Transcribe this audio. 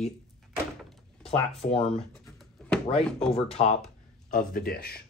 Platform right over top of the dish.